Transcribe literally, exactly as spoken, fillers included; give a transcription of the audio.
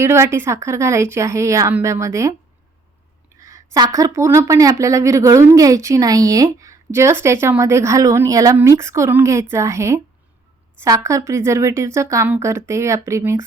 दीड वाटी साखर घालायची आहे या आंब्यामध्ये. साखर पूर्णपणे आपल्याला विरघळून घ्यायची नाही आहे, जस्ट याच्यामध्ये घालून याला मिक्स करून घ्यायचं आहे. साखर प्रिझर्वेटिव्हचं काम करते या प्रीमिक्स.